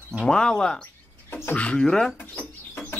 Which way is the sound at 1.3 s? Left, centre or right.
Left.